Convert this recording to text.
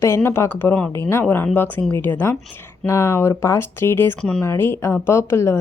இப்போ என்ன பார்க்க போகிறோம் அப்படின்னா ஒரு அன்பாக்சிங் வீடியோ தான். நான் ஒரு பாஸ்ட் 3 டேஸ்க்கு முன்னாடி பர்பிளில்.